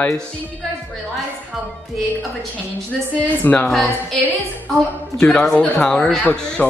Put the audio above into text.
I think you guys realize how big of a change this is. No. Because it is, oh, dude, our old counters look so